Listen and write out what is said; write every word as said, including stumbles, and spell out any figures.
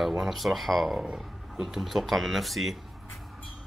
وأنا بصراحة كنت متوقع من نفسي.